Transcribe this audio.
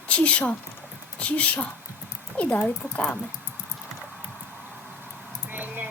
Cisza, cisza. I dalej pukamy. Na ile?